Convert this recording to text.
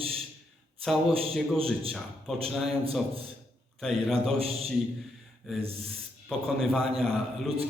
Całość jego życia, poczynając od tej radości z pokonywania ludzkich.